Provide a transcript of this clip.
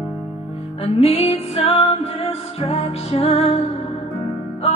I need some distraction.